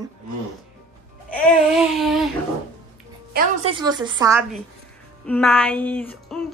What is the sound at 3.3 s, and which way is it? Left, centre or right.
Speech, right.